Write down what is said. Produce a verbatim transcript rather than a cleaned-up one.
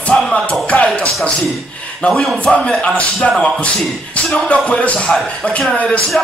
Mfalme atokaye kaskazini, na huyu mfalme anashindana wa kusini. Sina muda wa kueleza haya, lakini anaelezea.